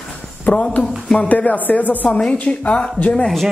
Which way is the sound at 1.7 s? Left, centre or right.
Left.